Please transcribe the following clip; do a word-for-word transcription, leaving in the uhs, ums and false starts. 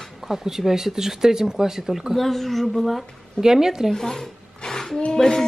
Как у тебя, если ты же в третьем классе только? У нас уже была. Геометрия? Да. Мы это